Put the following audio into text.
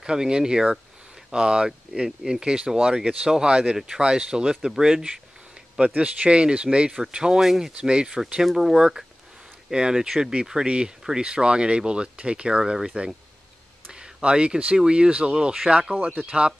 Coming in here in case the water gets so high that it tries to lift the bridge. But this chain is made for towing, it's made for timber work, and it should be pretty strong and able to take care of everything. You can see we use a little shackle at the top.